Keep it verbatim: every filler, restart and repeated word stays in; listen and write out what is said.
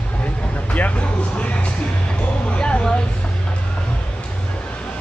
Yep. Yeah, it was.